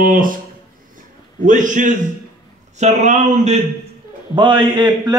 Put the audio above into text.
Mosque, which is surrounded by a